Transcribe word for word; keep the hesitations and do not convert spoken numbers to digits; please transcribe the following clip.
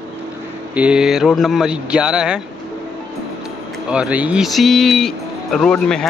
ये road number ग्यारह है और इसी रोड में है।